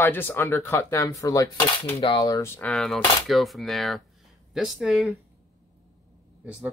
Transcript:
I just undercut them for like $15 and I'll just go from there. This thing is looking.